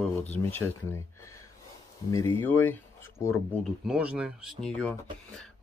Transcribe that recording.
Вот замечательной Мерией. Скоро будут ножны с нее.